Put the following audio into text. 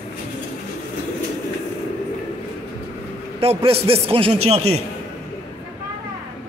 Tá o preço desse conjuntinho aqui?